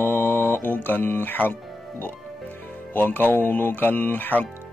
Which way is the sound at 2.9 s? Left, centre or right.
Left.